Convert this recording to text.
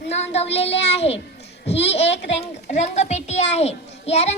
नोंदवलेले आहे. ही एक रंगपेटी आहे. या.